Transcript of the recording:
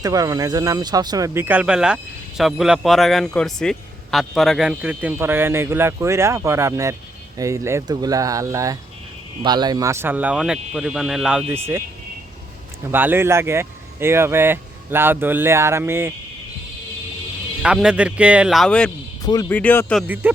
পারবো না। এই জন্য আমি সবসময় বিকালবেলা সবগুলা পরাগায়ন করছি, হাত পরাগায়ন, কৃত্রিম পরাগায়ন এগুলা কইরা পর আপনার এই এতগুলা আল্লাহ ভালাই মাশাল্লাহ অনেক পরিমাণে লাউ দিছে, ভালোই লাগে এইভাবে লাউ ধরলে। আর আমি আপনাদেরকে লাউয়ের ফুল ভিডিও তো দিতে